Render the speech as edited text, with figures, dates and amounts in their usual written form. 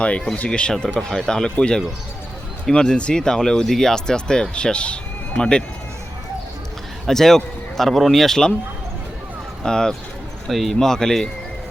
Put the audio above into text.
হয়, কোনো চিকিৎসার দরকার হয়, তাহলে কই যাব? ইমার্জেন্সি, তাহলে ওইদিকে আস্তে আস্তে শেষ, মানে ডেথ। আর যাই হোক, তারপরও নিয়ে আসলাম ওই মহাখালী।